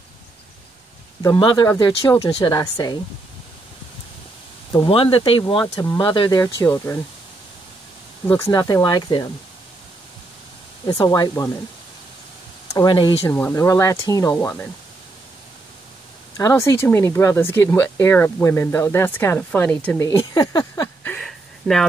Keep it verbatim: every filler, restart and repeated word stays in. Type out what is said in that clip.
The mother of their children, should I say. The one that they want to mother their children looks nothing like them. It's a white woman or an Asian woman or a Latino woman. I don't see too many brothers getting with Arab women, though. That's kind of funny to me. Now,